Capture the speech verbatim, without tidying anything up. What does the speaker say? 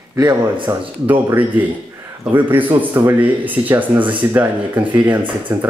Лев Владиславович, добрый день. Вы присутствовали сейчас на заседании конференции Центральной.